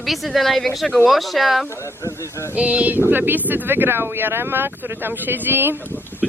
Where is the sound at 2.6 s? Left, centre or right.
Right.